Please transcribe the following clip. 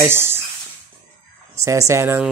Guys, saya-saya ng